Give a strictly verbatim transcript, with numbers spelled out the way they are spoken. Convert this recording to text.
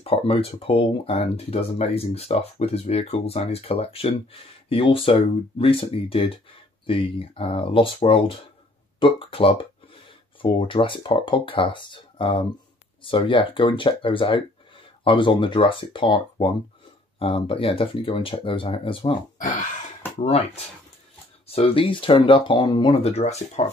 Park Motor Pool, and he does amazing stuff with his vehicles and his collection. He also recently did the uh, Lost World Book Club for Jurassic Park Podcast. Um, so yeah, go and check those out. I was on the Jurassic Park one, um, but yeah, definitely go and check those out as well. Right, so these turned up on one of the Jurassic Park